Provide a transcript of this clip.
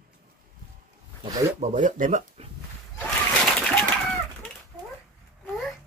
Bobo yuk, bobo yuk, Dembo.